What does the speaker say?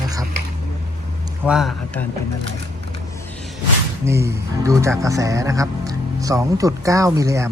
นะครับ ว่าอาการเป็นอะไร นี่ดูจากกระแสนะครับ 2.9 มิลลิแอม